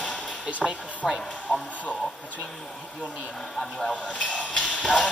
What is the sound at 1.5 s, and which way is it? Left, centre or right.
Speech, left.